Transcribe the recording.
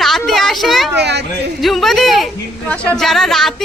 রাতে আসে ঝুম্পাদি, যারা রাতে।